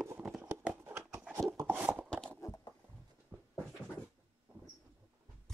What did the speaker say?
(no speech)